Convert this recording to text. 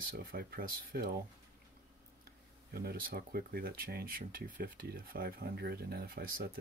So if I press fill, you'll notice how quickly that changed from 250 to 500, and then if I set the